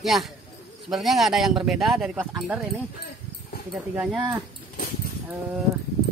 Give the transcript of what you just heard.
Ya, sebenarnya nggak ada yang berbeda dari kelas under ini. Tiga-tiganya.